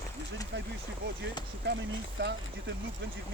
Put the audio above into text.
Jeżeli znajduje się w wodzie, szukamy miejsca, gdzie ten nurt będzie w